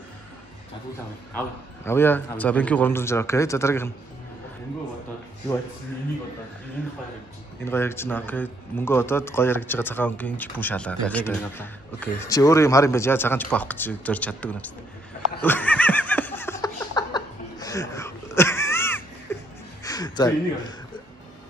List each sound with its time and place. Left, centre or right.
1.9 s speech: centre
6.8 s speech: centre
15.4 s laughter: centre
19.3 s music: centre